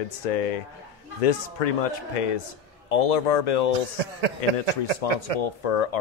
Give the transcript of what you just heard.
I'd say this pretty much pays all of our bills, and it's responsible for our